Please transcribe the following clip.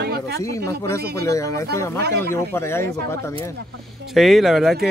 Pero sí, más por eso, pues le agradezco a mi mamá que nos llevó para allá y a mi papá también. Sí, la verdad que.